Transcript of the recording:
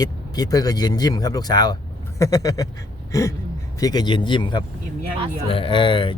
พีทเพิ่นก็ยืนยิ้มครับลูกสาว พี่ก็ยืนยิ้มครับ ยิ้มอย่างเดียว เออ